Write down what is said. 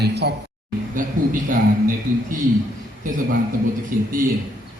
ครอบครัวและผู้พิการในพื้นที่เทศบาลตำบลตะเคียนเตี้ย